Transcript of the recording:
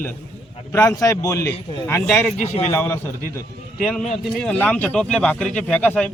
प्राण साहेब बोलले आणि डायरेक्ट JCB लावला सर तिथं. ते मी म्हणलं, आमच्या टोपल्या भाकरीचे फेका साहेब.